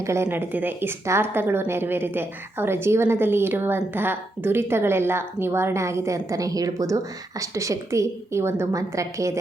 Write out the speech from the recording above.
ನಡೆದಿದೆ, ಇಷ್ಟಾರ್ಥಗಳು ನೆರವೇರಿದೆ, ಅವರ ಜೀವನದಲ್ಲಿ ಇರುವಂತಹ ದುರಿತಗಳೆಲ್ಲ ನಿವಾರಣೆ ಆಗಿದೆ ಅಂತಲೇ ಹೇಳ್ಬೋದು. ಅಷ್ಟು ಶಕ್ತಿ ಈ ಒಂದು ಮಂತ್ರಕ್ಕೆ ಇದೆ.